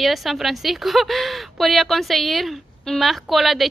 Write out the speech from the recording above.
De San Francisco podría conseguir más colas de